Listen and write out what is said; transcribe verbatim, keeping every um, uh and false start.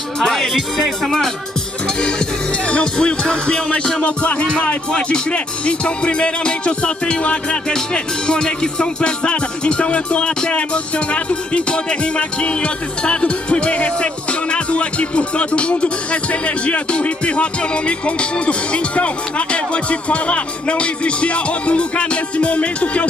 Aê, licença, mano. Não fui o campeão, mas chamou pra rimar e pode crer. Então, primeiramente, eu só tenho a agradecer. Conexão pesada, então eu tô até emocionado em poder rimar aqui em outro estado. Fui bem recepcionado aqui por todo mundo. Essa energia do hip hop eu não me confundo. Então, aí eu vou te falar, não existia outro lugar nesse momento que eu